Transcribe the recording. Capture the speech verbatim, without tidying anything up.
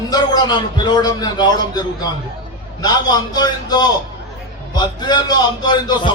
అందరూ కూడా నన్ను పిలవడం, నేను రావడం జరుగుతుంది. నాకు అంతో ఇంతో బద్వేల్లో అంతో ఇంతో.